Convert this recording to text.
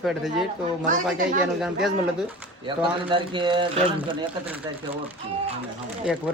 થઈ ગઈ. તો મારા પપ્પા કહે કે એનું નામ તેજમલ હતું, તો 31 તારીખે જન્મ છે ને 31 તારીખે ઓફ થયું. સામે સામે. એક.